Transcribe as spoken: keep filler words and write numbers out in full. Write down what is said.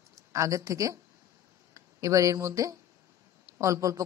আগের থেকে। এবার এর মধ্যে অল্প অল্প।